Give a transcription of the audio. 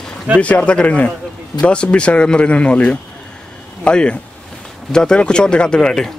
20,000 तक रेंज है, 10-20 हज़ार के अंदर रेंज होने वाली है। आइए जाते हुए कुछ और दिखाते वैरायटी।